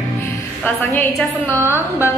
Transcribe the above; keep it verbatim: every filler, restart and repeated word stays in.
Rasanya Ica senang banget.